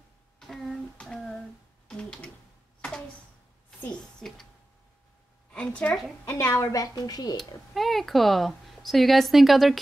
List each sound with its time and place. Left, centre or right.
0.4 s a sound: centre
4.2 s speech: centre
5.5 s a woman's voice: centre
6.4 s a woman's voice: left
7.7 s speech: centre